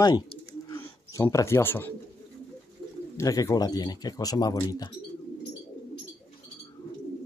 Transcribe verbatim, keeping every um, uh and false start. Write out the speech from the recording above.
Ay, son preciosos. Mira qué cola tiene, qué cosa más bonita.